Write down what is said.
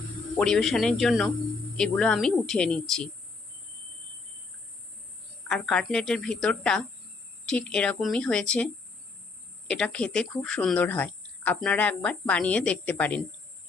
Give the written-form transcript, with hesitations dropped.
পরিবেশনের জন্য এগুলো আমি উঠিয়ে নিচ্ছি। আর কাটলেটের ভিতরটা ঠিক এরকমই হয়েছে। এটা খেতে খুব সুন্দর হয়, আপনারা একবার বানিয়ে দেখতে পারেন।